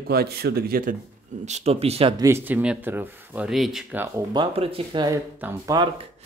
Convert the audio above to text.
Отсюда где-то 150-200 метров речка Оба протекает, там парк.